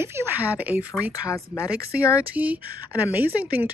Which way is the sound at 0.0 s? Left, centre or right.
Right.